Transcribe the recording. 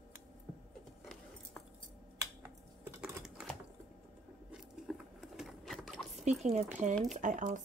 Speaking of pens, I also